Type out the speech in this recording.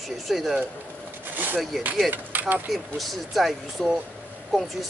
雪隧的一个演练，它并不是在于说共军。